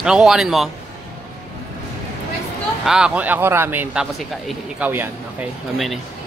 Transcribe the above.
Ano kukunin mo? Pwesto? Ah, ako ramen. Tapos ikaw yan. Okay, ramen eh.